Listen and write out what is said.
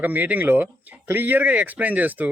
ఒక మీటింగ్లో క్లియర్గా ఎక్స్ప్లెయిన్ చేస్తూ.